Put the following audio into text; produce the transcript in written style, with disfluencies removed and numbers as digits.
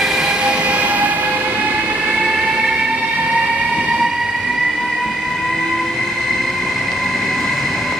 (no speech)